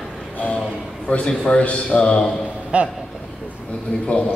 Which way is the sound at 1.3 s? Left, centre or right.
Left.